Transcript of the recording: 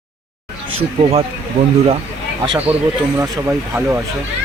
সুপ্রভাত বন্ধুরা, আশা করব তোমরা সবাই ভালো আছো।